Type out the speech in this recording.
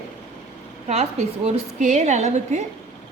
Cross piece ஒரு scale அளவுக்கு.